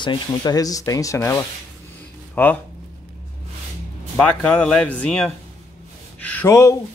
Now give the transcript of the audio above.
Sente muita resistência nela. Ó. Bacana, levezinha. Show!